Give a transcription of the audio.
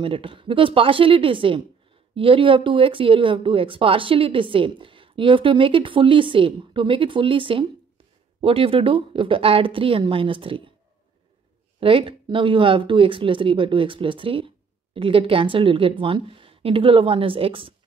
Numerator, because partially it is same. Here you have 2x, here you have 2x. Partially it is same. You have to make it fully same. To make it fully same, what you have to do? You have to add 3 and minus 3. Right? Now you have 2x plus 3 by 2x plus 3. It will get cancelled, you will get 1. Integral of 1 is x.